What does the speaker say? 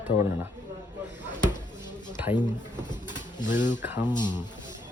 ತಗೊಳ್ಳೋಣ. Time will come.